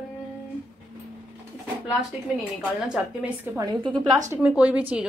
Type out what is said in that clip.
Plastic में नहीं निकालना चाहती मैं इसके पानी को, क्योंकि प्लास्टिक में कोई भी चीज़।